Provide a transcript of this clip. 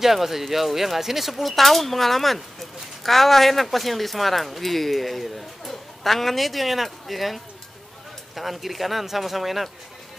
Nggak usah jauh-jauh ya nggak. Sini 10 tahun pengalaman. Kalah enak pasti yang di Semarang. Iya. Tangannya itu yang enak, ya kan? Tangan kiri kanan sama-sama enak.